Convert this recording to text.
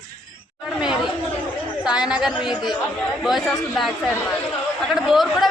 Mary Sainagar వీధి, boys hostel back side మాది. అక్కడ బోర్ కూడా.